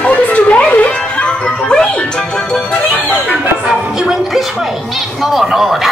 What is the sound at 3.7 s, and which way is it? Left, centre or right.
Speech, centre.